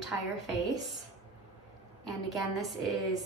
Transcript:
Entire face. And again, this is